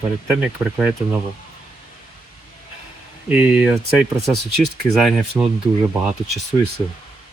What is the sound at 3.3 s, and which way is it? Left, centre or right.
Speech, centre.